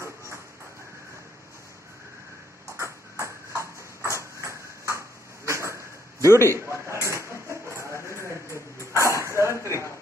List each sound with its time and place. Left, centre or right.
2.8 s ping: right
6.4 s a sound: right
8.7 s dog: right